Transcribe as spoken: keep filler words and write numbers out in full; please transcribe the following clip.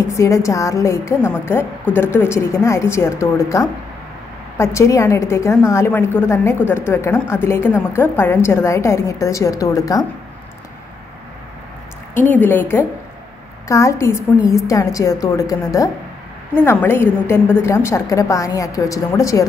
മിക്സിയുടെ ജാറിലേക്ക് നമുക്ക് കുതിർത്ത് വെച്ചിരിക്കുന്ന അരി ചേർത്ത് കൊടുക്കാം. പച്ചരിയാണ് എടുത്തേക്കുന്നത്. നാല് മണിക്കൂർ തന്നെ കുതിർത്ത് വെക്കണം. അതിലേക്ക് നമുക്ക് പഴം ചെറുതായിട്ട് അരിഞ്ഞിട്ടത് ചേർത്ത് കൊടുക്കാം. ഇനി ഇതിലേക്ക് കാൽ ടീസ്പൂൺ ഈസ്റ്റാണ് ചേർത്ത് കൊടുക്കുന്നത്. ഇനി നമ്മൾ ഇരുന്നൂറ്റൻപത് ഗ്രാം ശർക്കര പാനിയാക്കി വെച്ചതും കൂടെ ചേർത്ത്.